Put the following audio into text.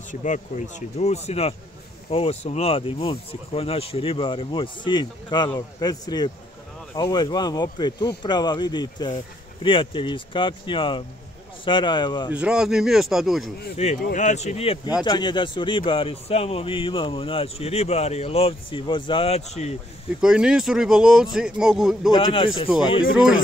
Baković i Dusina. Ovo su mladi momci, ko naši ribari, moj sin Karlo Pecrijep. A ovo je vam opet uprava, vidite, prijatelji iz Kaknja, Sarajeva. Iz raznih mjesta dođu. Svi. Znači nije pitanje da su ribari, samo mi imamo, znači ribari, lovci, vozači. I koji nisu ribolovci mogu doći prisustvovati i družiti.